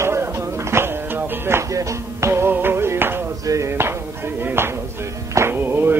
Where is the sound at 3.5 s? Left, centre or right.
Right.